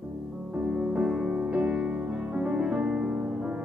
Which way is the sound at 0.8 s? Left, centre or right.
Right.